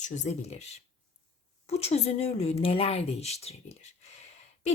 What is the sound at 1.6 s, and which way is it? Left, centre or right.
A woman's voice, left.